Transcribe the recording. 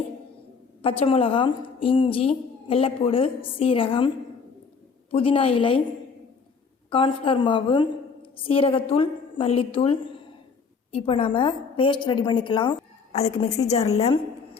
பச்சை மிளகா, இஞ்சி, வெள்ளைப்பூடு, சீரகம், புதினா இலை, கார்ன்ஃப்ளவர் மாவு, சீரகத்தூள், மல்லித்தூள். இப்போ நாம் பேஸ்ட் ரெடி பண்ணிக்கலாம். அதுக்கு மிக்ஸி ஜாரில்.